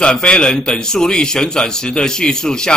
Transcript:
转飞轮等速率旋转时的叙述。下。